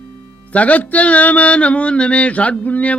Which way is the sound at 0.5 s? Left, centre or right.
Left.